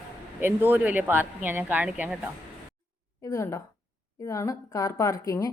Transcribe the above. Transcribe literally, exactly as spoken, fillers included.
എന്തോ ഒരു വലിയ പാർക്കിങ്ങാണ്, ഞാൻ കാണിക്കാം കേട്ടോ. ഇത് കണ്ടോ, ഇതാണ് കാർ പാർക്കിങ്.